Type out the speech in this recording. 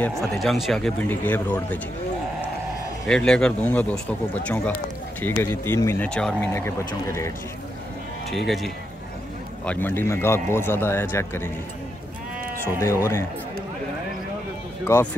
फतेहजंग से आगे पिंडी गेब रोड पे जी। रेट लेकर दूंगा दोस्तों को बच्चों का, ठीक है जी। 3 महीने 4 महीने के बच्चों के रेट जी, ठीक है जी। आज मंडी में गाहक बहुत ज़्यादा आया, चेक करें जी, सौदे हो रहे हैं काफ़ी।